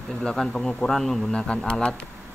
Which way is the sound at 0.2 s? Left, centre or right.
Centre.